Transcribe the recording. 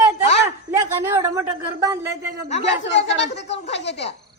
लेकाने एवढं मोठं घर बांधलंय, त्याच्यात गॅसवर आम्हाला भाकरी करून खायच्या त्या.